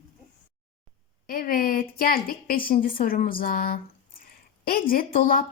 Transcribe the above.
Evet, geldik 5. sorumuza. Ece dolap.